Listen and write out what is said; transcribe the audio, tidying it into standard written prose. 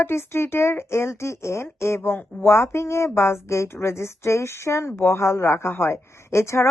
স্ট্রিটের এলটিএন এবং ওয়াপিং এ বাস gate registration বহাল রাখা হয়। এছাড়াও।